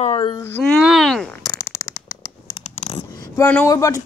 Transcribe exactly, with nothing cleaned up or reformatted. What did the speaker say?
Mm. Bro, no, we're about to.